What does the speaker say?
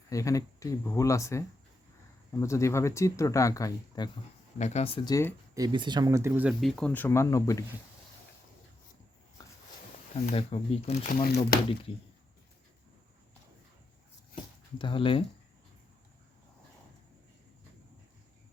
এখানে একটি ভুল আছে। আমরা যদি এভাবে চিত্রটা আঁকাই, দেখো লেখা আছে যে এবিসি সমকোণী ত্রিভুজের বি কোণ সমান 90 ডিগ্রি। দেখো বি কোণ সমান 90 ডিগ্রি, তাহলে।